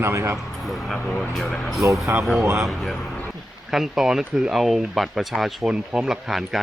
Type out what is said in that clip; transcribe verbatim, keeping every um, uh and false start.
นำเลยครับ Low carbo อย่างเดียวเลยครับ Low carbo ครับ เยอะ ขั้นตอนก็คือเอาบัตรประชาชนพร้อมหลักฐานการ